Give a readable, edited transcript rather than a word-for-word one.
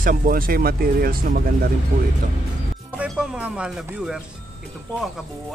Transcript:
Isang bonsai materials na maganda rin po ito. Okay po mga mahal na viewers, ito po ang kabuuan.